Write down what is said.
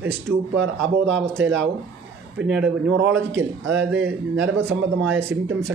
സ്റ്റൂപ്പർ, അബോധാവസ്ഥയിലാവും. പിന്നീട് ന്യൂറോളജിക്കൽ, അതായത് ഞരമ്പ് സംബന്ധമായ സിംറ്റംസ്.